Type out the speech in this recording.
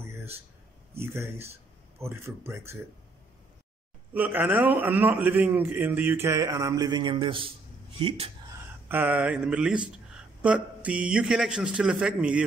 Years, you guys voted for Brexit. Look, I know I'm not living in the UK and I'm living in this heat in the Middle East, but the UK elections still affect me.